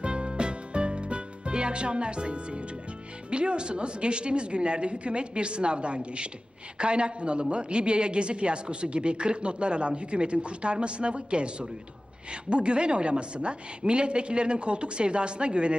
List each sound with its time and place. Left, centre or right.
0.0 s music: right
3.2 s a woman's voice: right